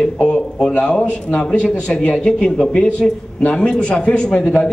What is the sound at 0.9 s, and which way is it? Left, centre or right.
A man's voice, centre.